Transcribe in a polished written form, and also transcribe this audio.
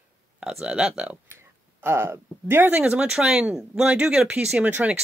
Outside of that, though, the other thing is I'm going to try and, when I do get a PC, I'm going to try and